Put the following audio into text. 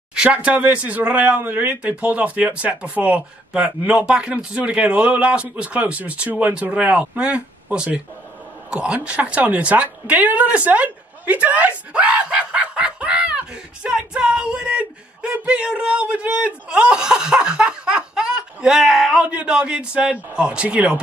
Shakhtar versus Real Madrid. They pulled off the upset before, but not backing them to do it again. Although last week was close. It was 2-1 to Real. We'll see. Go on, Shakhtar on the attack. Get another son. He does! Shakhtar winning! They beat Real Madrid! Oh. Yeah, on your noggin, son. Oh, cheeky little